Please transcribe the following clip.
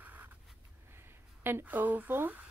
An oval.